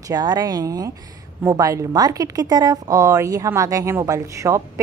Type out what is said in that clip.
जा रहे हैं मोबाइल मार्केट की तरफ और ये हम आ गए हैं मोबाइल शॉप पे।